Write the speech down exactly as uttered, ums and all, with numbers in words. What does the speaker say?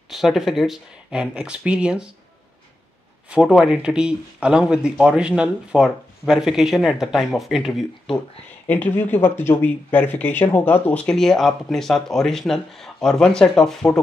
Certificates and experience, photo identity along with the original for verification at the time of interview. तो interview के वक्त जो भी verification होगा तो उसके लिए आप अपने साथ ओरिजिनल और one set of photo.